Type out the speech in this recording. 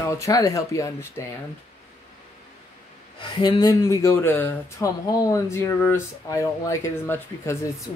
I'll try to help you understand. And then we go to Tom Holland's universe. I don't like it as much because it's